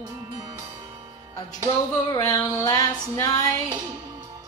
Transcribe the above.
I drove around last night.